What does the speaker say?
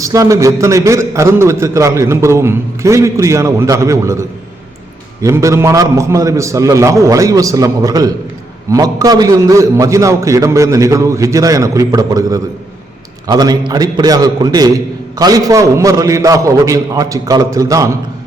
இஸ்லாமியர்கள் எத்தனை பேர் அறிந்து வைத்திருக்கிறார்கள் என்பதும் கேள்விக்குறியான ஒன்றாகவே உள்ளது. எம்பெருமானார் முகமது நபி ஸல்லல்லாஹு அலைஹி வஸல்லம் அவர்கள் மக்காவிலிருந்து மதீனாவுக்கு இடம்பெயர்ந்த நிகழ்வு ஹிஜ்ரா என குறிப்பிடப்படுகிறது. அதனை அடிப்படையாக கொண்டே கலிஃபா உமர் ரலியல்லாஹு அவர்களின் ஆட்சி காலத்தில்தான்